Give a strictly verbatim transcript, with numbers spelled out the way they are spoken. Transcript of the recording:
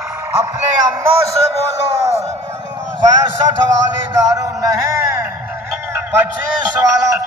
अपने अम्मा से बोलो, पैंसठ वाली दारू नहीं, पच्चीस वाला।